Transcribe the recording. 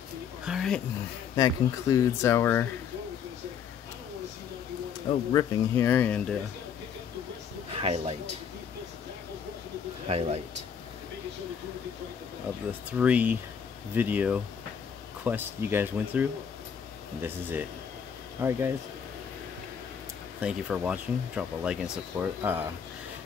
Alright, that concludes our ripping here and highlight of the 3 video quests you guys went through. This is it. Alright guys, thank you for watching. Drop a like and support.